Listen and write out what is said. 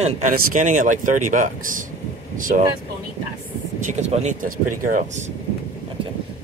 And it's scanning at like 30 bucks. So Chicas bonitas. Chicas bonitas, pretty girls. Okay.